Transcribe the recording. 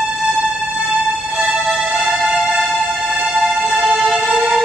(no speech)